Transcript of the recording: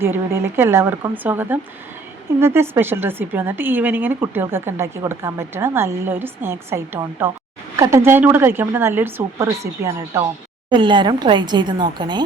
പുതിയൊരു വീഡിയോയിലേക്ക് എല്ലാവർക്കും സ്വാഗതം. ഇന്നത്തെ സ്പെഷ്യൽ റെസിപ്പി വന്നിട്ട് ഈവനിങ്ങിന് കുട്ടികൾക്കൊക്കെ ഉണ്ടാക്കി കൊടുക്കാൻ പറ്റുന്ന നല്ലൊരു സ്നാക്സ് ഐറ്റം കേട്ടോ. കട്ടൻ ചായന്റെ കൂടെ കഴിക്കാൻ പറ്റുന്ന നല്ലൊരു സൂപ്പർ റെസിപ്പിയാണ് കേട്ടോ. എല്ലാവരും ട്രൈ ചെയ്ത് നോക്കണേ.